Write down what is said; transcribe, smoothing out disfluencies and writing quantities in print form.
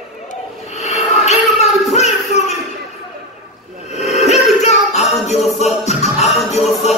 Ain't nobody praying for me. Here we go. I don't give a fuck. I don't give a fuck.